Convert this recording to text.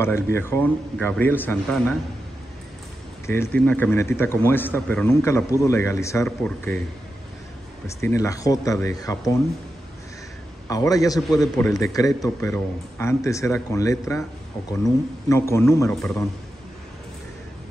Para el viejón Gabriel Santana, que él tiene una camionetita como esta, pero nunca la pudo legalizar porque pues tiene la J de Japón. Ahora ya se puede por el decreto, pero antes era con letra o con un, no, con número, perdón.